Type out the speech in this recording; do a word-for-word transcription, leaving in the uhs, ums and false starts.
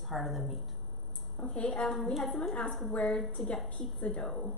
Part of the meat. Okay, um, we had someone ask where to get pizza dough.